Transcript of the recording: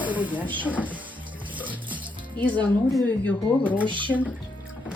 Беру ящик і занурюю його в розчин.